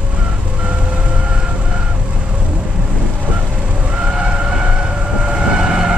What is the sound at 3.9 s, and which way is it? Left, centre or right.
Vehicle, right.